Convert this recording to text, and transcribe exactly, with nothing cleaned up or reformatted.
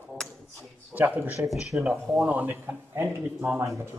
Ich dachte, du stellst dich schön da vorne und ich kann endlich mal meinen Battle.